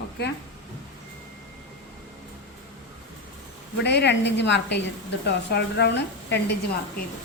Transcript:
Okay, ഇവിടെ 2 inch mark ചെയ്തു കേട്ടോ. Shoulder down 2 inch mark ചെയ്തു.